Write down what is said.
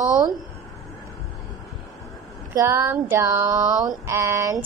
Come down and